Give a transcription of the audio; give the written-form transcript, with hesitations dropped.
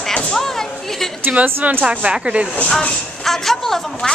That's why. Do most of them talk back or do? A couple of them laugh.